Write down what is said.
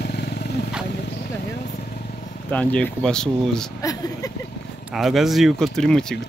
Tangiye kubasuhuza, ntabwo azi yuko turi mu kigo.